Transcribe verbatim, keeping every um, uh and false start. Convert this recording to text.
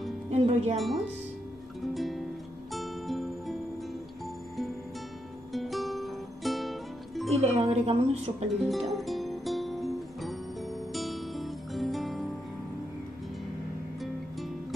Enrollamos. Y le agregamos nuestro palillito.